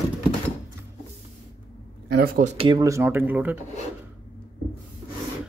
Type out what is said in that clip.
And of course, cable is not included.